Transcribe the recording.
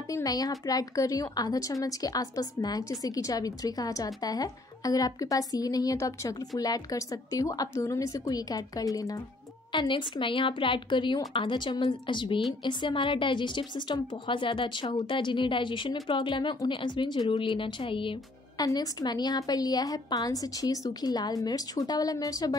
मैं यहाँ पर ऐड कर रही हूँ आधा चम्मच के आसपास मैक, जिसे कि जावित्री कहा जाता है। अगर आपके पास ये नहीं है तो आप चक्रफूल ऐड कर सकते हो, आप दोनों में से कोई एक ऐड कर लेना। एंड नेक्स्ट मैं यहाँ पर ऐड कर रही हूँ आधा चम्मच अजवाइन। इससे हमारा डाइजेस्टिव सिस्टम बहुत ज़्यादा अच्छा होता है। जिन्हें डाइजेशन में प्रॉब्लम है उन्हें अजवाइन ज़रूर लेना चाहिए। एंड नेक्स्ट मैंने यहाँ पर लिया है 5 से 6 सूखी लाल मिर्च, छोटा वाला मिर्च है।